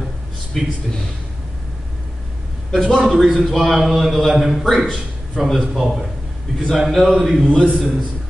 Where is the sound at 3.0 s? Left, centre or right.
Centre.